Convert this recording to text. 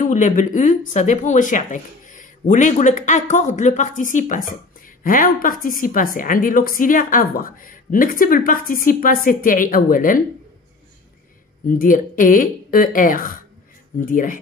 ولا بال u، ça dépend واش يعطيك. ولا يقول لك accorde le participe passé. ها هو ال participe passé، عندي l'auxiliaire avoir، نكتب ال participe passé تاعي اولا، ندير é e r، نديره.